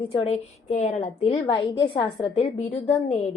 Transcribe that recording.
കേരളത്തിൽ വൈദ്യശാസ്ത്രത്തിൽ ബിരുദം നേടി.